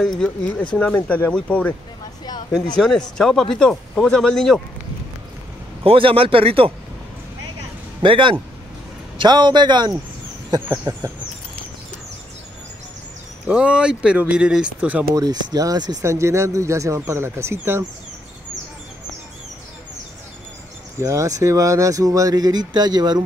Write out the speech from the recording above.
Y es una mentalidad muy pobre. Demasiado. Bendiciones. Chao, papito. ¿Cómo se llama el niño? ¿Cómo se llama el perrito? Megan. Megan. Chao, Megan. Ay, pero miren estos amores. Ya se están llenando y ya se van para la casita. Ya se van a su madriguerita a llevar un